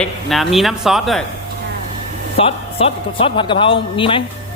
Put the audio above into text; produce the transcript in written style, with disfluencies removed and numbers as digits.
นะมีน้ำซอสด้วย ซอสผัดกะเพรามีไหม